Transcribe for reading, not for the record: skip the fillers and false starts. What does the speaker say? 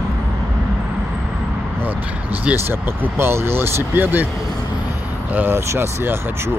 Вот здесь я покупал велосипеды. Сейчас я хочу.